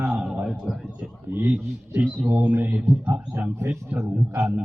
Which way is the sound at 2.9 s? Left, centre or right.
Centre.